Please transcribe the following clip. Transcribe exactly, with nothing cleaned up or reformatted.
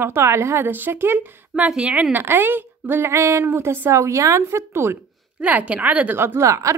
معطاة على هذا الشكل، ما في عنا أي ضلعين متساويان في الطول، لكن عدد الأضلاع.